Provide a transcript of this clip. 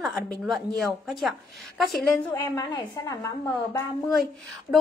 Là ẩn bình luận nhiều các chị ạ. Các chị lên giúp em mã này sẽ là mã M30.